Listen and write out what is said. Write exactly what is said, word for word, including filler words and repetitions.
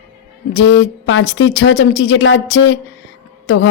જે પાંચથી છ ચમચી જેટલા જ છે. તો.